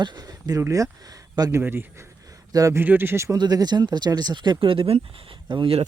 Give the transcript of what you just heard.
বিরুলিয়া বাগ্নিবাড়ি। যারা ভিডিওটি শেষ পর্যন্ত দেখেছেন তারা চ্যানেলটি সাবস্ক্রাইব করে দেবেন এবং যারা